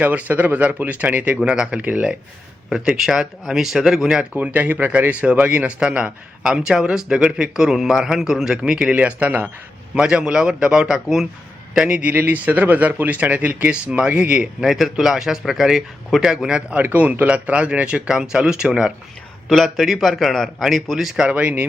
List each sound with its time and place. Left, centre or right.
0.0 s a man's voice: right
2.6 s a man's voice: centre
4.4 s a man's voice: right
9.9 s a man's voice: centre
14.7 s a man's voice: centre
19.5 s a man's voice: centre
21.2 s a man's voice: right